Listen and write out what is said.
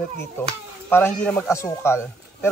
Dito para hindi na mag-asukal.